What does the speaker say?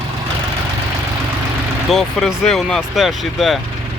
До фрези у нас теж іде.